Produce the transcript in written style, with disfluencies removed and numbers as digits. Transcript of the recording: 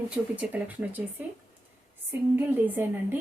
చూపించే కలెక్షన్ వచ్చేసి single design అండి.